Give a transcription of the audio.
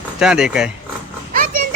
ચા દેખાય?